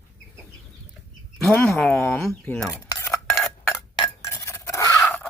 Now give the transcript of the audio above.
หอมๆ พี่น้อง